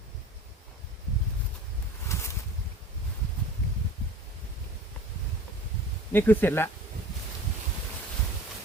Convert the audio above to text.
นี่คือเสร็จแล้ว